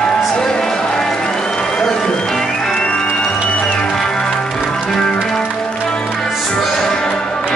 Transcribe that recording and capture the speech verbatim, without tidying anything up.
Thank you.